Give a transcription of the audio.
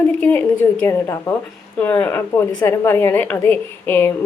വന്നിരിക്കുന്നത് എന്ന് ചോദിക്കുകയാണ് കേട്ടോ. അപ്പോൾ പോലീസുകാരൻ പറയാണ്, അതെ.